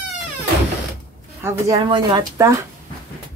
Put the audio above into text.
아버지 할머니 왔다.